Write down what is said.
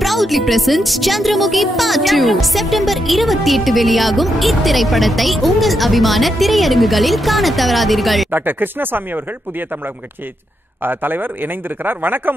Proudly presents Chandramukhi Part 2. September 28 வெளியாகும் இத்திரைப்படத்தை உங்கள் அபிமான திரையரங்குகளில் காண தவறாதீர்கள். டாக்டர் கிருஷ்ணசாமி அவர்கள் புதிய தமிழகம் கட்சி தலைவர் இணைந்திருக்கிறார். வணக்கம்.